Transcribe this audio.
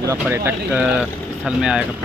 पूरा पर्यटक स्थल में आएगा।